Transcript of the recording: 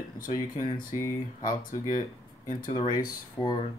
So you can see how to get into the race for